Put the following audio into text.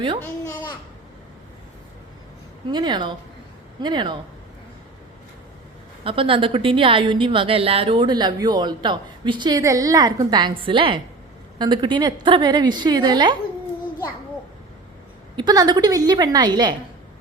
U. ഇങ്ങനെയാണോ? ഇങ്ങനെയാണോ? അപ്പൊ നന്ദക്കുട്ടീന്റെയും ആയുവിന്റെയും വക എല്ലാവരോടും love you all കേട്ടോ. വിഷ് ചെയ്ത എല്ലാവർക്കും thanks അല്ലേ? നന്ദക്കുട്ടീനെ എത്ര പേരെ വിഷ് ചെയ്തല്ലേ? ഇപ്പൊ നന്ദക്കുട്ടി വലിയ പെണ്ണായി അല്ലേ?